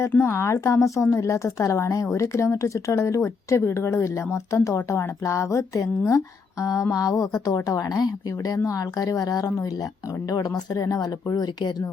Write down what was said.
ഒന്നും ആൾ താമസമൊന്നും ഇല്ലാത്ത സ്ഥലമാണ്. 1 കിലോമീറ്റർ ചുറ്റളവിൽ ഒറ്റ വീടുകളും ഇല്ല. മൊത്തം തോട്ടമാണ്. പ്ലാവ്, തെങ്ങ്, മാവും ഒക്കെ തോട്ടമാണ്. അപ്പോൾ ഇവിടെയൊന്നും ആൾക്കാർ വരാറൊന്നുമില്ല. അതിന്റെ ഉടമസ്ഥർ തന്നെ വല്ലപ്പോഴും ഒരിക്കലായിരുന്നു.